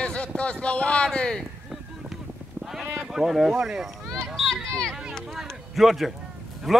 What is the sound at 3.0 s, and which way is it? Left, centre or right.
Speech, centre.